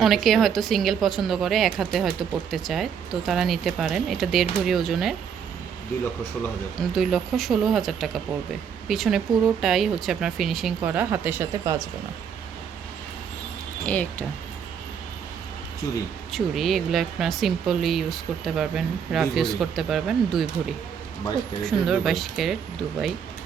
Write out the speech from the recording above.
অনেকে হয়তো সিঙ্গেল পছন্দ করে, এক হাতে হয়তো পড়তে চায়, তো তারা নিতে পারেন। এটা 1.5 ভরি ওজনের। 2,16,000। 2,16,000 টাকা পড়বে। পিছনে পুরোটাই হচ্ছে আপনার ফিনিশিং করা, হাতের সাথে বাজবে না। এই একটা চুড়ি। চুড়ি, এগুলো আপনার সিম্পলি ইউজ করতে পারবেন, রাফ ইউজ করতে পারবেন। 2 ভরি, খুব সুন্দর, 22 ক্যারেট দুবাই।